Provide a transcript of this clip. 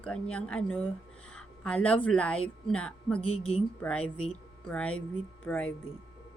Kanyang love life na magiging private, private, private.